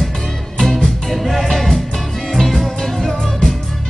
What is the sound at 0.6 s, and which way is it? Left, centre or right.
Music, centre.